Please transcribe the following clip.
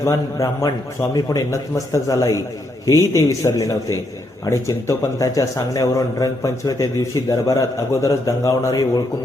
विद्वान ब्राह्मण स्वामीपुढे नतमस्तक झालाही हेही ते विसरले नव्हते. आणि चिंतोपंताच्या सांगण्यावरून रंगपंचमीच्या दिवशी दरबारात अगोदरच दंगा होणार हे ओळखून.